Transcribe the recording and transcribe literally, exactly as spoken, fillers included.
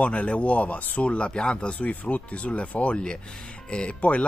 Le uova sulla pianta, sui frutti, sulle foglie, e poi la